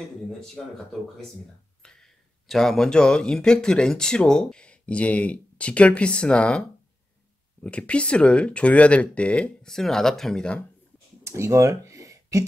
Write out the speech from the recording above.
드리는 시간을 갖도록 하겠습니다. 자, 먼저 임팩트 렌치로 이제 직결 피스나 이렇게 피스를 조여야 될 때 쓰는 아답터입니다. 이걸